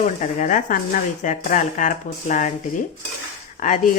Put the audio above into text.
ఉంటుంది కదా, సన్నవి చక్రాలు కారపూస లాంటిది, అది.